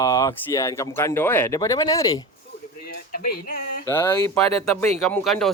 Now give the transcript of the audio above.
Kesian kamu kandor eh. Daripada mana tadi? Tu daripada tebing lah. Daripada tebing kamu kandor.